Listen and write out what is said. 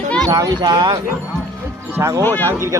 พี่ช้าง พี่ช้าง พี่ช้าง โอ้ ช้างกินกัน